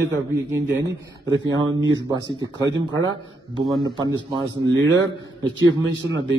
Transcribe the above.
طرفہٕ یقیٖن دہانی، رفیع احمد میٖر چھُ بحیثیت خٲدِم کھڑا۔ بہٕ وَنہٕ نہٕ پننِس پانَس نہٕ لیڈر، نہ چیف منسٹر، نہ بیٚیہِ۔